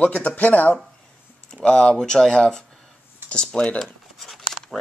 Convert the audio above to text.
Look at the pinout, which I have displayed it.